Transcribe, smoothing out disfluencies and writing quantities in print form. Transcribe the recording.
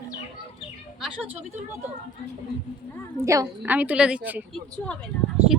আসো, ছবি তুলবো তো। যাও, আমি তুলে দিচ্ছি। কিচ্ছু হবে না।